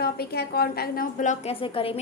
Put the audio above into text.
Topic है contact number block कैसे करें।